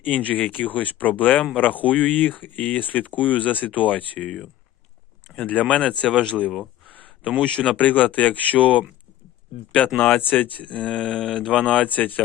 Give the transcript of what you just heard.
Інших якихось проблем, рахую їх і слідкую за ситуацією. Для мене це важливо. Тому що, наприклад, якщо 15, 12.